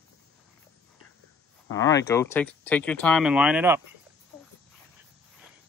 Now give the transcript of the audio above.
All right, go take your time and line it up.